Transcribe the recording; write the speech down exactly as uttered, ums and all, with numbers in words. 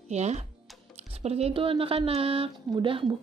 Ya, seperti itu anak-anak. Mudah bukan?